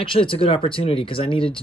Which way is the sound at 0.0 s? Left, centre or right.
Centre.